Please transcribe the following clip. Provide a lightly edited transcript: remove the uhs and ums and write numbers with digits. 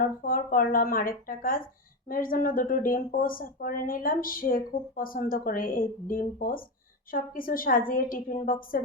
পর করলাম আরেকটা কাজ, মেয়ের জন্য দুটো ডিম পোস্ট করে নিলাম। সে খুব পছন্দ করে এই ডিম পোস্ট। সব কিছু সাজিয়ে টিফিন বক্সে।